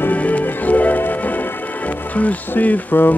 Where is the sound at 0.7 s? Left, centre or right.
Left.